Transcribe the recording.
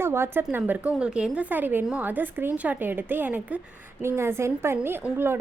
WhatsApp நம்பருக்கு உங்களுக்கு எந்த சாரீ வேணுமோ அதை ஸ்க்ரீன்ஷாட் எடுத்து எனக்கு நீங்கள் சென்ட் பண்ணி உங்களோட.